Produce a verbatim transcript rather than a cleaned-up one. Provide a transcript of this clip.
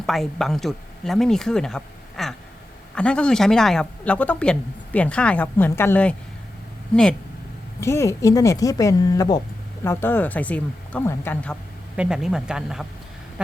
ไปบางจุดแล้วไม่มีคลื่นนะครับ อ่ะ อันนั้นก็คือใช้ไม่ได้ครับ เราก็ต้องเปลี่ยนเปลี่ยนค่ายครับ เหมือนกันเลย เน็ต ที่อินเทอร์เน็ตที่เป็นระบบเราเตอร์ใส่ซิมก็เหมือนกันครับ เป็นแบบนี้เหมือนกันนะครับ